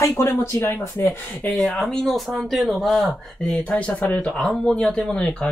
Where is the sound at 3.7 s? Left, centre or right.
Centre.